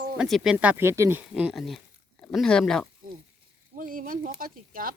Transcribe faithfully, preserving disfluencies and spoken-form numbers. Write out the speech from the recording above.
มันสิเป็นตาเพชรอยู่นี่เอออันนี้ มันเฮิมแล้ว มื้อนี้มันหัวก็สิจับ